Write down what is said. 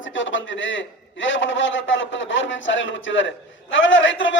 ಸ್ಥಿತಿ ಇವತ್ತು ಬಂದಿದೆ. ಇದೇ ಮುಳಬಾಗಿಲು ತಾಲೂಕಲ್ಲಿ ಗೌರ್ಮೆಂಟ್ ಶಾಲೆಗಳು ಮುಚ್ಚಿದ್ದಾರೆ. ನಾವೆಲ್ಲ ರೈತರ.